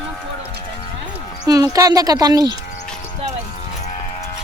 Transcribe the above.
ம், அக்கா, இந்தாக்கா தண்ணி.